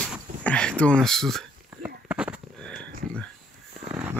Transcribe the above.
Кто у нас тут?